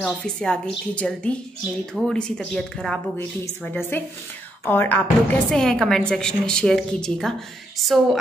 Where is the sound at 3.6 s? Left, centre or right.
Left.